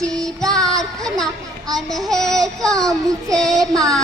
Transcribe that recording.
प्रार्थना अन हेच मुचे.